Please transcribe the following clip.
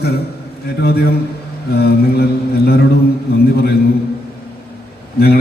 നമസ്കാരം. ഏറ്റവും അധികം നിങ്ങൾ എല്ലാവരോടും നന്ദി പറയുന്നു. ഞങ്ങളുടെ.